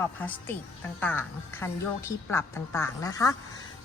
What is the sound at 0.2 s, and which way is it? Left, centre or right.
A woman's voice, centre.